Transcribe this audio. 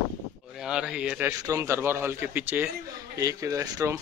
और यहाँ रही है रेस्ट रूम, दरबार हॉल के पीछे एक रेस्ट रूम।